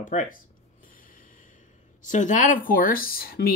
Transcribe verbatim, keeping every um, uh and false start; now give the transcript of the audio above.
Price. So that, of course, means